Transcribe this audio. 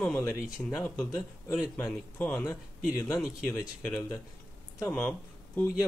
Olmamaları için ne yapıldı? Öğretmenlik puanı 1 yıldan 2 yıla çıkarıldı. Tamam, bu.